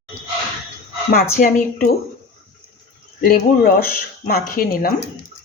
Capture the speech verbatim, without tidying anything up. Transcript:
মাছে আমি একটু লেবুর রস মাখিয়ে নিলাম।